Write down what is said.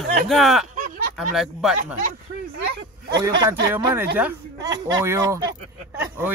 Nga I'm like Batman. Oyo kati oyo manager oyo.